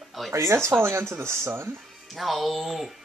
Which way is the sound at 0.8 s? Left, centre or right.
Right.